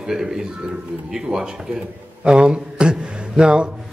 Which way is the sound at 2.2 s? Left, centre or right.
Centre.